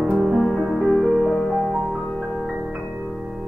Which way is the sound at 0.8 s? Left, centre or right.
Centre.